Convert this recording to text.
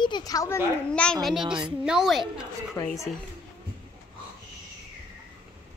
Need to tell them the name and they just know it. It's crazy.